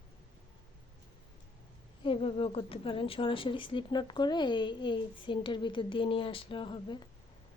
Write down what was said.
এভাবেও করতে পারেন, সরাসরি স্লিপ not করে এই চেনটার ভিতর দিয়ে নিয়ে আসলেও হবে।